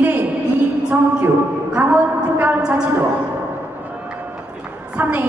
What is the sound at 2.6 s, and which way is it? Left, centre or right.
Speech, centre.